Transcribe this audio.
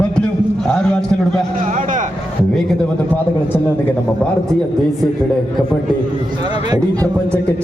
ಬಬ್ಲು ಆರು ಆಟಗಳ ನಡುವೆ ವೇಗದ ಒಂದು ಪಾದಗಳ ಚಲನೆಗೆ ನಮ್ಮ ಭಾರತೀಯ ದೇಶೀಯ ಕ್ರೀಡೆ ಕಬಡ್ಡಿ ಇಡೀ ಪ್ರಪಂಚಕ್ಕೆ.